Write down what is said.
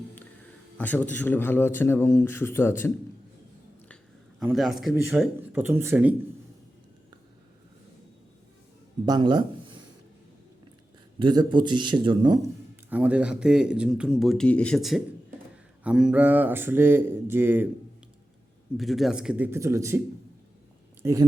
আশা করছি সকলে ভালো আছেন এবং সুস্থ আছেন। আমাদের আজকের বিষয় প্রথম শ্রেণী বাংলা 2025-এর জন্য আমাদের হাতে যে নতুন বইটি এসেছে, আমরা আসলে যে ভিডিওটি আজকে দেখতে চলেছি, এখানে।